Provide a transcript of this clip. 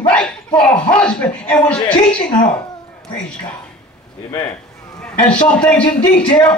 Right for her husband and was teaching her. Praise God. Amen. And some things in detail.